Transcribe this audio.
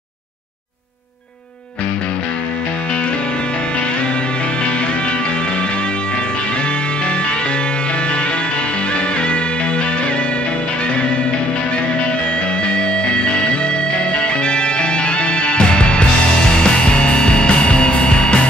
(no speech)